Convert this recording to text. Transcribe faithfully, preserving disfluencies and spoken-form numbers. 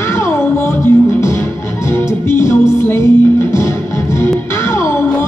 I don't want you to be no slave. I don't want.